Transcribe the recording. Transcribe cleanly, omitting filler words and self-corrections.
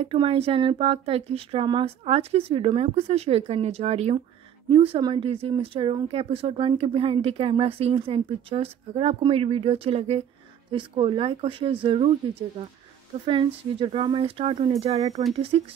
To my channel Pak Turkish dramas. आज की इस वीडियो में आपके साथ शेयर करने जा रही हूँ new summer dizi mister wrong के एपिसोड 1 के behind the camera scenes and pictures. अगर आपको मेरी वीडियो अच्छी लगे तो इसको लाइक और शेयर ज़रूर कीजिएगा। तो फ्रेंड्स, ये जो ड्रामा स्टार्ट होने जा रहा है 26।